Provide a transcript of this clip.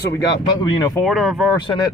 So we got, you know, forward and reverse in it.